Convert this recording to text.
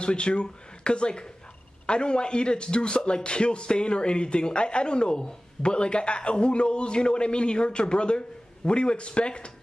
With you, because like I don't want Ida to do something like kill Stain or anything. I don't know, but like I who knows, you know what I mean? He hurt your brother. What do you expect?